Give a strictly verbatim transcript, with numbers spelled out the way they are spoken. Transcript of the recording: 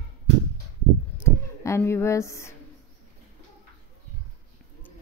And viewers,